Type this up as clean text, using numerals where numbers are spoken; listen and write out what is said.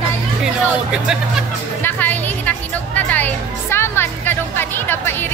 Hinog. Na Kylie, hinahinog na day. Saman kadong kanina pa.